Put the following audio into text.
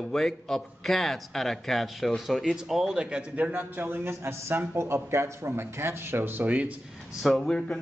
Wake of cats at a cat show. So it's all the cats. They're not telling us a sample of cats from a cat show. So we're